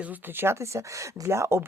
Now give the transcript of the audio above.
Зустрічатися для.